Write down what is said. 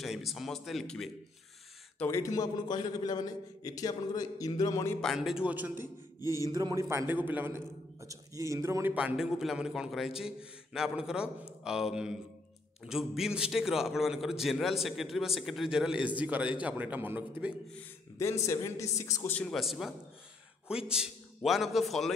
ଚାହିଁବି, ସମସ୍ତେ ଲେଖିବେ। ତ ଏଇଠି ମୁଁ ଆପଣଙ୍କୁ କହି ରଖେ ପିଲାମାନେ, ଏଠି ଆପଣଙ୍କର ଇନ୍ଦ୍ରମଣି ପାଣ୍ଡେ ଯେଉଁ ଅଛନ୍ତି, ଇଏ ଇନ୍ଦ୍ରମଣି ପାଣ୍ଡେକୁ ପିଲାମାନେ, ଆଚ୍ଛା, ଇଏ ଇନ୍ଦ୍ରମଣି ପାଣ୍ଡେଙ୍କୁ ପିଲାମାନେ କ'ଣ କରାହେଇଛି ନା ଆପଣଙ୍କର ଯେଉଁ ବିମଷ୍ଟେକ୍ର ଆପଣମାନଙ୍କର ଜେନେରାଲ ସେକ୍ରେଟାରୀ ବା secretary general SG କରାଯାଇଛି। ଆପଣ ଏଇଟା ମନେ ରଖିଥିବେ। ଦେନ୍ 76 କୋଶ୍ଚିନ୍କୁ ଆସିବା। Which one of the following